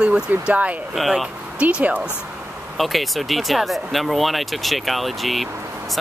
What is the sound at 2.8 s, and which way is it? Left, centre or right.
Speech, centre.